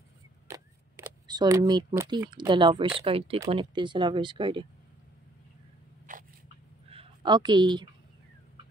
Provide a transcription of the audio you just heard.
Soulmate mo to eh. The Lover's card to eh. Connected sa Lover's card eh. Okay.